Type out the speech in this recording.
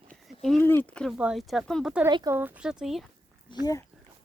І він не відкривається. А там батарейка взагалі є. Є.